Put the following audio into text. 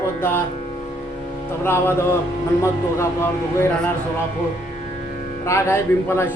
पोद्दार, तबलावादक मन्मथ तोगाकर, दोघे राहणार सोलापूर. राग आहे भीमपलाशी.